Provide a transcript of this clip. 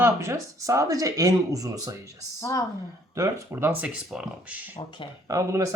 Ne yapacağız? Sadece en uzunu sayacağız. 4 buradan 8 puan almış. Okey. Ama bunu mesela